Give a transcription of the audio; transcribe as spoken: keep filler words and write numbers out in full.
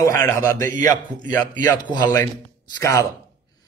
Waxaan idhahdaa dee iyaa iyaad ku hadlayn, iska hadal.